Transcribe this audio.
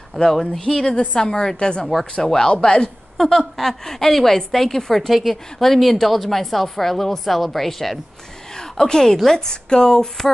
Although in the heat of the summer, it doesn't work so well. But anyways, thank you for letting me indulge myself for a little celebration. Okay, let's go first.